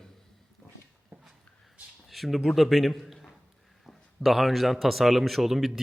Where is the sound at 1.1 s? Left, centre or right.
Right.